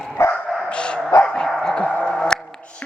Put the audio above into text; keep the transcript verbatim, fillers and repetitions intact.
Psh, hey, Paco.